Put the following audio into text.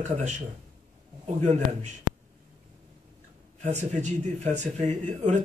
Arkadaşı. O göndermiş. Felsefeciydi, felsefeyi öğretmen.